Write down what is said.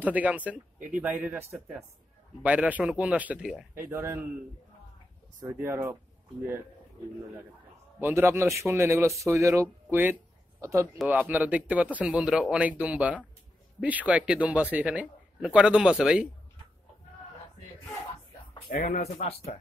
কোথা থেকে আনছেন? এটি বাইরের রাষ্ট্রতে আছে। বাইরের রাষ্ট্র মানে কোন রাষ্ট্র থেকে? এই ধরেন সৌদি আরব, কুয়েত, বিভিন্ন জায়গাতে। বন্ধুরা আপনারা শুনলেন, এগুলো সৌদি আরব, কুয়েত, অর্থাৎ আপনারা দেখতে পাচ্ছেন বন্ধুরা অনেক দুম্বা, বেশ কয়েকটি দুম্বা আছে এখানে। কয়টা দুম্বা আছে ভাই? এখানে আছে 5টা।